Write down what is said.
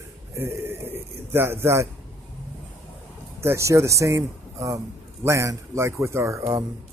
That share the same land, like with our